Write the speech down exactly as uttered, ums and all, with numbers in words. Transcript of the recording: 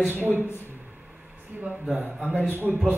Рискует, Слива. Да, она рискует просто.